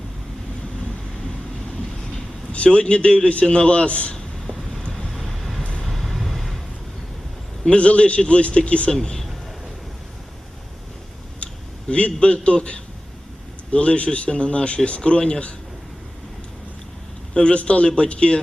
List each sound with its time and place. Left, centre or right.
2.7 s a man's voice: left
4.1 s a sound: centre
4.9 s vehicle: centre
7.7 s a man's voice: left
8.9 s a man's voice: centre
11.9 s a man's voice: left
13.7 s a man's voice: left
17.3 s a man's voice: left